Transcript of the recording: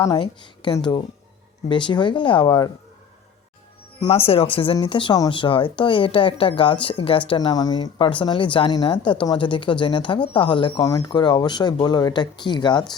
বানাই, কিন্তু বেশি হয়ে গেলে আবার মাছের অক্সিজেন নিতে সমস্যা হয়। তো এটা একটা গাছ, গাছটার নাম আমি পার্সোনালি জানি না, তা তোমরা যদি কেউ জেনে থাকো তাহলে কমেন্ট করে অবশ্যই বলো এটা কি গাছ।